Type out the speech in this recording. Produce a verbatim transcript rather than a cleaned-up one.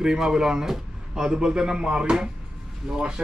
Cream available ആണ്. അതുപോലെ തന്നെ മറിയം ലോഷൻ.